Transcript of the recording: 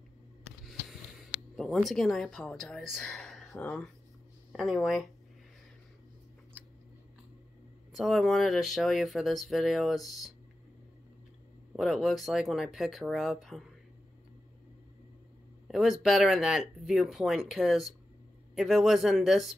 But once again, I apologize. Anyway, that's all I wanted to show you for this video is what it looks like when I pick her up. It was better in that viewpoint because if it was in this